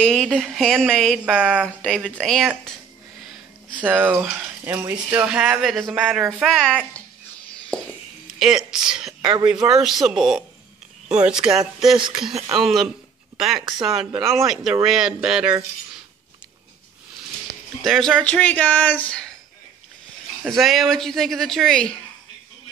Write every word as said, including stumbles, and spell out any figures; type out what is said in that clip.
Handmade by David's aunt. So, and we still have it. As a matter of fact, it's a reversible where it's got this on the back side, but I like the red better. There's our tree, guys. Isaiah, what you think of the tree?